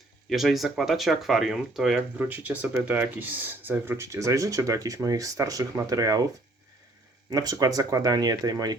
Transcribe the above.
Jeżeli zakładacie akwarium, to jak wrócicie sobie do jakichś, zajrzycie do jakichś moich starszych materiałów, na przykład zakładanie tej mojej